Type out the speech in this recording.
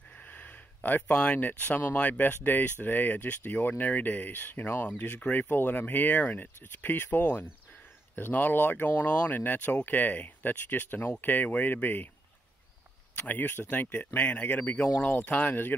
I find that some of my best days today are just the ordinary days. You know, I'm just grateful that I'm here and it's peaceful and there's not a lot going on, and that's okay. That's just an okay way to be. I used to think that, man, I got to be going all the time. There's got